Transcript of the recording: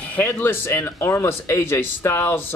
Headless and armless AJ Styles.